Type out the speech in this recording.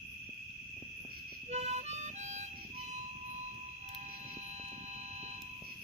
(no speech)